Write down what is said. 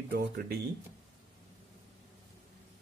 Dot D.